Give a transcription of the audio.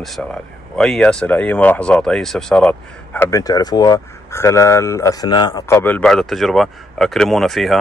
السعر هذه. واي أسئلة، اي ملاحظات، اي استفسارات حابين تعرفوها خلال، أثناء، قبل، بعد التجربة، اكرمونا فيها.